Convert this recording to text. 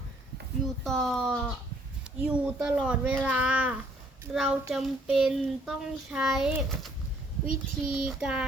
อยู่ตลอดเวลา เราจำเป็นต้องใช้ วิธีการ